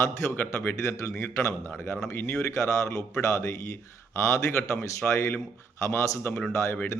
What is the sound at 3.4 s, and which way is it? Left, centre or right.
Speech, left.